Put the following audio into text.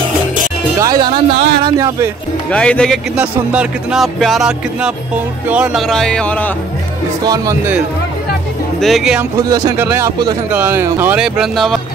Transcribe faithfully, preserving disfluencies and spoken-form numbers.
Guys आनंद आया, आनंद यहाँ पे। गाइस देखिए कितना सुंदर, कितना प्यारा, कितना प्योर लग रहा है हमारा इस्कॉन मंदिर। देखिए हम खुद दर्शन कर रहे हैं, आपको दर्शन करा रहे हैं हमारे वृंदावन।